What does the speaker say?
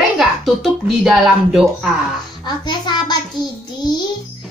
Nggak tutup di dalam doa? Oke, sahabat Kidi.